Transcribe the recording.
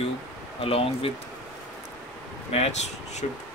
Tube along with match should.